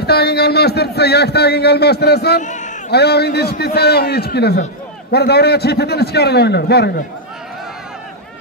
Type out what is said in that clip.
Yaktagingni almashtir desa, yaktagingni almashtirasan, oyog'ingni yechib kelsa, oyog'ingni yechib kelasan. Bor, davraga chetidan ichkariga olinglar, boringlar.